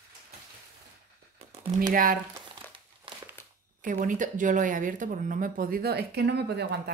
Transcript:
Mirar qué bonito. Yo lo he abierto porque no me he podido, es que no me he podido aguantar.